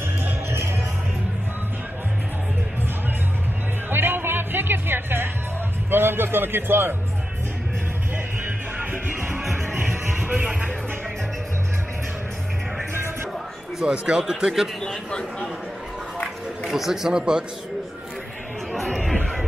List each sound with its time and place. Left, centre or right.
0.2 s music: right
3.9 s music: right
5.9 s a man's voice: right
8.9 s music: right
9.4 s music: centre
10.1 s music: right
13.8 s speech: centre
14.8 s a man's voice: centre
16.7 s speech: centre
18.7 s chatter: centre